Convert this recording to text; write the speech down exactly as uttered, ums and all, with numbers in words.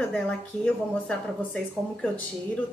Dela aqui, eu vou mostrar pra vocês como que eu tiro.